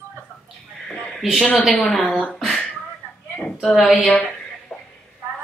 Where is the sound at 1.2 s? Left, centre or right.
Centre.